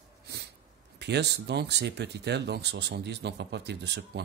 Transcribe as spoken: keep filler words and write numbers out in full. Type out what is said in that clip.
Pièce, donc c'est petit l, donc soixante-dix, donc à partir de ce point.